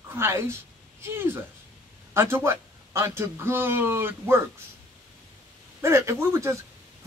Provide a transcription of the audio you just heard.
Christ Jesus. Unto what? Unto good works. Man, if we would just